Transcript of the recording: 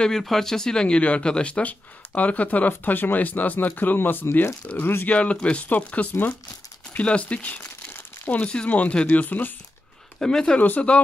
Bir parçasıyla geliyor arkadaşlar. Arka taraf taşıma esnasında kırılmasın diye rüzgarlık ve stop kısmı plastik. Onu siz monte ediyorsunuz. Metal olsa daha